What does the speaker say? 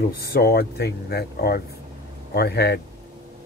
Little side thing that I had.